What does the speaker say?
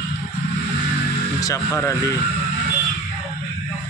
Jafar Ali.